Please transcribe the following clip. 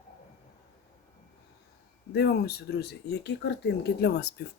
Дивимося, друзі, які картинки для вас.